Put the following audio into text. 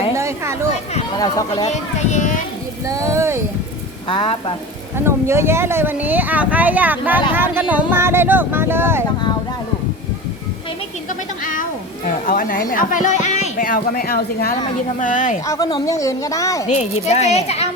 เลยค่ะลูก ไม่เอาช็อกโกแลต ใจเย็น หยิบเลย ครับอ่ะ ขนมเยอะแยะเลยวันนี้ใครอยากได้ทานขนมมาเลยลูกมาเลย ต้องเอาได้ลูก ใครไม่กินก็ไม่ต้องเอา เออเอาอันไหนไม่เอา เอาไปเลยไอ้ ไม่เอาก็ไม่เอาสิคะแล้วมาหยิบทำไม เอาขนมอย่างอื่นก็ได้ นี่หยิบ เจ๊ ได้เนี่ย เจ๊จะเอา